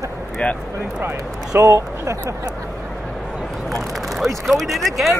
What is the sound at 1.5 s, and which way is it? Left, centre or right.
Speech, right.